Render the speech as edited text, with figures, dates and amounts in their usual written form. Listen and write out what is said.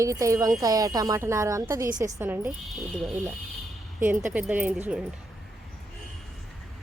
మిగతా ఈ వంకాయ, టమాటా నారు అంతా తీసేస్తానండి. ఇదిగో ఇలా ఎంత పెద్దగా అయింది చూడండి.